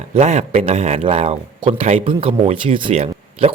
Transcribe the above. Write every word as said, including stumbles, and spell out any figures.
ลาบเป็นอาหารลาว คนไทยเพิ่งขโมยชื่อเสียง และ